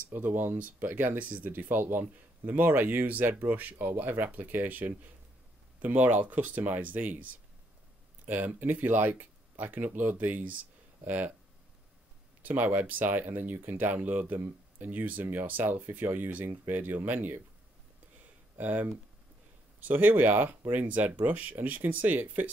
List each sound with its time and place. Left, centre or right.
0.1 s speech: right
8.3 s speech: right
12.4 s speech: right
18.6 s speech: right
20.7 s speech: right